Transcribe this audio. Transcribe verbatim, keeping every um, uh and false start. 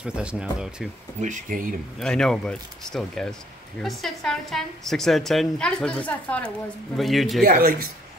With us now, though, too. Which you can't eat them. I know, but still guess. A six out of ten. Six out of ten. Not as good as I thought it was. But you, Jacob? Yeah, like.